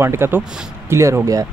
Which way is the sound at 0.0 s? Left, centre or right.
Right.